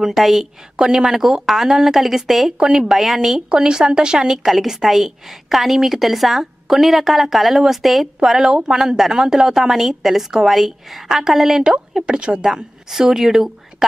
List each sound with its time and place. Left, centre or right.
0.0 s a woman's voice: centre
12.9 s a woman's voice: centre